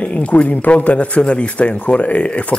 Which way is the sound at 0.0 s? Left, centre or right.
Left.